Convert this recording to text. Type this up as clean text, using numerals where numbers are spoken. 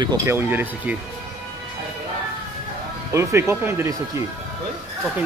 Qual que é o endereço aqui? Oi, meu filho, qual que é o endereço aqui? Oi? Qual que é o